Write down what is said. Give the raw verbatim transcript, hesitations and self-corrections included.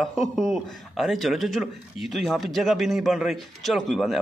अरे चलो चलो चलो, ये तो यहाँ पे जगह भी नहीं बन रही। चलो कोई बात नहीं।